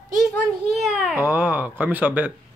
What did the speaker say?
This one here. Ah, kami sabet.